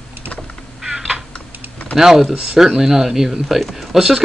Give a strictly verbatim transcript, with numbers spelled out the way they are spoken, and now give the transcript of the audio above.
Now it is certainly not an even fight. Let's just